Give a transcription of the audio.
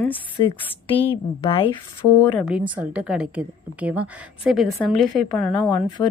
160 by 4 அப்படின்னு சொல்லிட்டு கிடைக்கிது, ஓகேவா? ஸோ இப்போ இதை சிம்பிளிஃபை பண்ணோன்னா 1 4.